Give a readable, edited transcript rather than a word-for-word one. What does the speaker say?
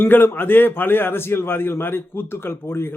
நீங்களும் அதே பழைய அரசியல்வாதிகள் மாதிரி கூத்துக்கள் போடுவீர்கள்.